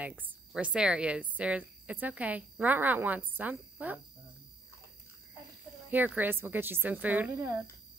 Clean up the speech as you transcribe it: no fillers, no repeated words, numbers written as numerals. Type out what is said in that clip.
Eggs. Where Sarah is. Sarah, it's okay. Runt Runt wants some. Well, here, Chris, we'll get you some food. Hold it up.